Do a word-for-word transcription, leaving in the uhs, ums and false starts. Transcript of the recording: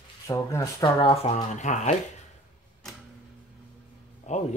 So we're gonna start off on high. Oh,